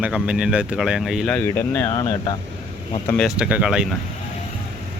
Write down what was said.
കമ്പനീന്റെ അകത്ത് കളയാൻ കഴിയില്ല. ഇവിടെ തന്നെയാണ് കേട്ടാ മൊത്തം വേസ്റ്റൊക്കെ കളയുന്നത്.